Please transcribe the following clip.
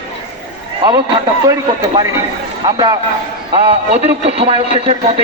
অবস্থানটা তৈরি করতে পারিনি। আমরা অতিরিক্ত সময় শেষের পথে।